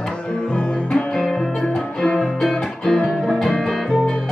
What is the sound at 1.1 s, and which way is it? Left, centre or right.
Music, centre.